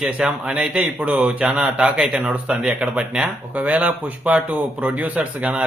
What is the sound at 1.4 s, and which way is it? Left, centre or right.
Speech, centre.